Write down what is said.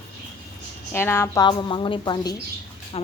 ஏன்னா பாவம் மங்குனி பாண்டி.